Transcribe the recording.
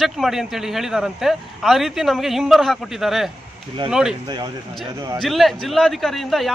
Reject ಮಾಡಿ ಅಂತೇಳಿ ಹೇಳಿದಾರಂತೆ. ಆ ರೀತಿ ನಮಗೆ ಹಿಂಬರಹ ಕೊಟ್ಟಿದ್ದಾರೆ ನೋಡಿ. ಜಿಲ್ಲಾಧಿಕಾರಿಯಿಂದ.